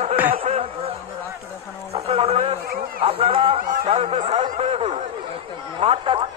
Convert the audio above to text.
ঘোড়াগুলো রাস্তা দেখানো মোটামুটি হয়ে গেছে। আপনারা সাইড করে দিন মাঠটা।